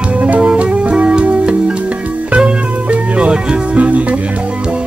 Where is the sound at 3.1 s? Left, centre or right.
Right.